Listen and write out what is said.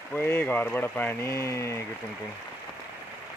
सबै घरबाट पानी गुटुङटुङ।